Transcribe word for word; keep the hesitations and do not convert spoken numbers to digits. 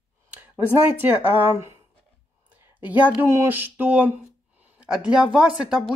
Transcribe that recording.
Вы знаете, я думаю, что для вас это будет.